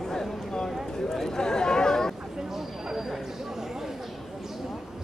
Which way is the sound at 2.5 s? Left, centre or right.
Centre.